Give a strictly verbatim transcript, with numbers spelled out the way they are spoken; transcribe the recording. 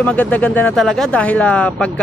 Maganda-ganda na talaga dahil uh, pagka